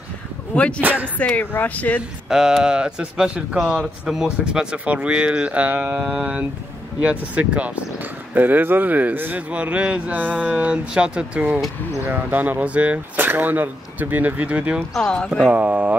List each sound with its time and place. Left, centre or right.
0.7 s speech: right
1.1 s speech: left
2.2 s speech: centre; by 9.4 s right
9.5 s speech: right
14.8 s speech: centre
15.4 s speech: right